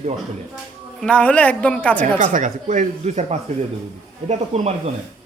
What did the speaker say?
Australia. না হলে একদম কাছাকাছি। কাছাকাছি 2-4-5 কেজি দেবো। এটা তো কুরবানির জন্য।